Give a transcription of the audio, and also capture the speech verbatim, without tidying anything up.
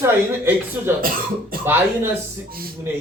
는 x좌표 마이너스 이분의.